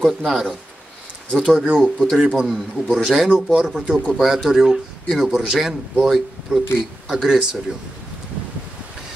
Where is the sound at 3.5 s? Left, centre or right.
Centre.